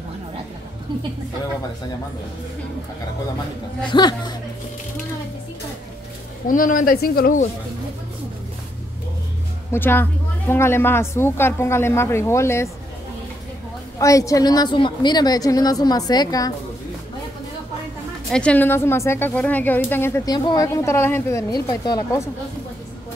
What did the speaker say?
Bueno, ahora te están llamando. La caracola mágica. 1.95 los jugos. Mucha, póngale más azúcar, póngale más frijoles. Ay, échenle una suma, miren, échenle una suma seca. Échenle una suma seca, acuérdense que ahorita en este tiempo ve cómo estará la gente de milpa y toda la cosa.